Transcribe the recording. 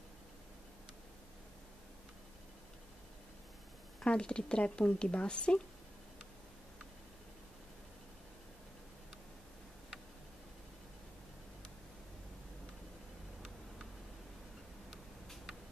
Altri 3 punti bassi.